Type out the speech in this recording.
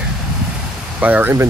By our inventory.